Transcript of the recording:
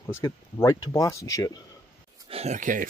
Let's get right to blasting shit. Okay,